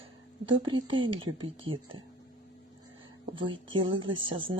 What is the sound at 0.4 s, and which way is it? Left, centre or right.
Speech, right.